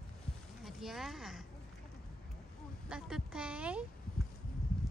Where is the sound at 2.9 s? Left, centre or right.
Centre.